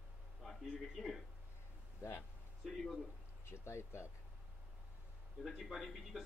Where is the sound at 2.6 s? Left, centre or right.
Centre.